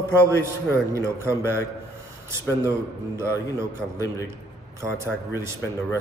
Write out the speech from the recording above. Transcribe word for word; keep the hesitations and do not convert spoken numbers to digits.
Probably, uh, you know, come back, spend the, uh, you know, kind of limited contact, really spend the rest.